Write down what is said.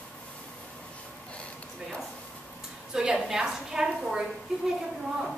Anybody else? So again, master category, you can make up your own.